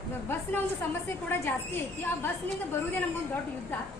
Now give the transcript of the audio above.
ಬಸ್ನ ಒಂದು ಸಮಸ್ಯೆ ಕೂಡ ಜಾಸ್ತಿ ಐತಿ. ಆ ಬಸ್ನಿಂದ ಬರುವುದೇ ನಮ್ಗೊಂದು ದೊಡ್ಡ ಯುದ್ಧ.